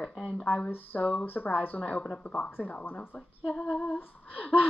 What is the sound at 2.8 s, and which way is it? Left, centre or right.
Speech, left.